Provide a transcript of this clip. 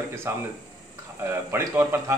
के सामने बड़े तौर पर था।